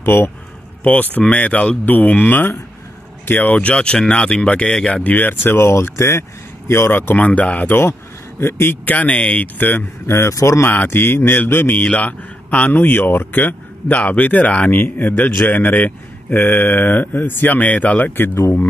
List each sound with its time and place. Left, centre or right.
0.0 s speech: left
0.8 s speech: left
7.2 s speech: left
8.4 s speech: left
8.8 s speech: left
9.6 s speech: left
10.0 s speech: left
10.7 s speech: left
11.8 s speech: left